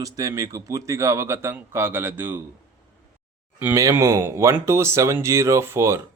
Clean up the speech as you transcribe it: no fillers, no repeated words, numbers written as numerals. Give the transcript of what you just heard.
చూస్తే మీకు పూర్తిగా అవగతం కాగలదు. మేము 12704.